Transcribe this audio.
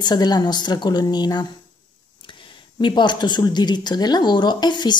Della nostra colonnina. Mi porto sul diritto del lavoro e fisso.